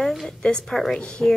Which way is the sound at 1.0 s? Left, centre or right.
Left.